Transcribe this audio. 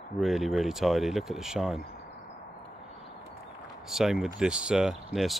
Really, really tidy. Look at the shine. Same with this near